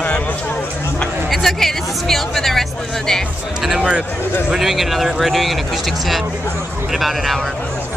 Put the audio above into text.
It's okay, this is feel for the rest of the day. And then we're doing an acoustic set in about an hour.